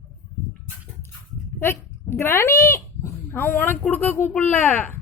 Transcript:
ஏய் கிராணி, அவன் உனக்கு கொடுக்க கூப்பிடல.